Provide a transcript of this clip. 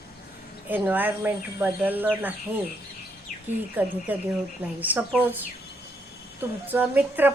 Environment बदललं नाही की कधी कधी होत नाही. सपोज तुमचं मित्र.